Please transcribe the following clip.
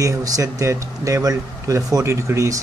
We have set that level to the 40 degrees.